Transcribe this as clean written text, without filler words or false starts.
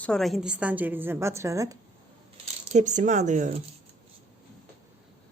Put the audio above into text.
Sonra Hindistan cevizini batırarak tepsime alıyorum.